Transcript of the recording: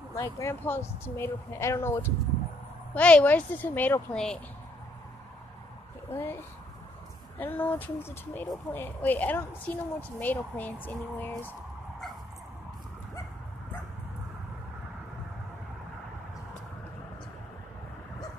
My grandpa's tomato plant. I don't know which. Wait, where's the tomato plant? Wait, what? I don't know which one's the tomato plant. Wait, I don't see no more tomato plants anywhere.